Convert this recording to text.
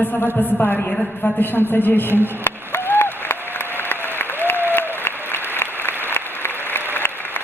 Bez Barier 2010.